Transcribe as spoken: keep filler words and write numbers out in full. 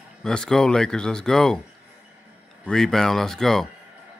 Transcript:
Let's go, Lakers. Let's go. Rebound. Let's go.